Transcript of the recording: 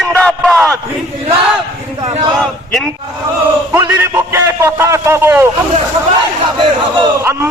জিন্দাবাদ। গুলির বুকে কথা কব।